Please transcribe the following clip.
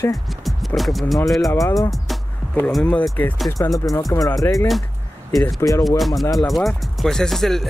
Porque pues no lo he lavado, por lo mismo de que estoy esperando primero que me lo arreglen y después ya lo voy a mandar a lavar. Pues ese es